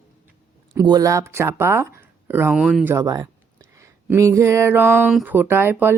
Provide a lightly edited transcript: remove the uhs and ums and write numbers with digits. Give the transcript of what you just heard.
গোলাপ চাপা রঙন জবায়। মেঘেরা রং ফোটায়।